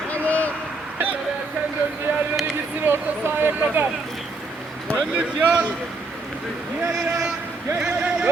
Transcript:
Erken dön, diğerleri gitsin orta sahaya kadar. Döndük ya. Gel gel gel.